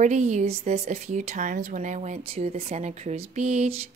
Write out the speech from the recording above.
Already used this a few times when I went to the Santa Cruz beach.